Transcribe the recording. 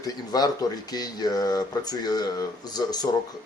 Інвертор, який працює з 40.